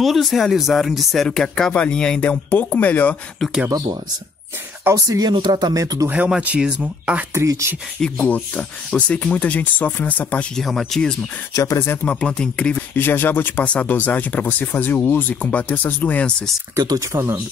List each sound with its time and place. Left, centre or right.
0.0 s speech: centre
2.5 s speech: left
4.9 s speech: right
6.0 s speech: right
7.3 s speech: right
8.0 s speech: centre
10.5 s speech: centre
11.5 s speech: left
11.8 s speech: left
12.1 s speech: centre
12.9 s speech: left
16.3 s speech: centre
16.7 s speech: right
17.1 s speech: right